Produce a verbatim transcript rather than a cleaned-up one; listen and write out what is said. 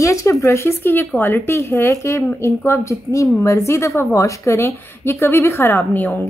B H के brushes की ये क्वालिटी है कि इनको आप जितनी मर्जी दफ़ा वॉश करें, ये कभी भी ख़राब नहीं होंगे।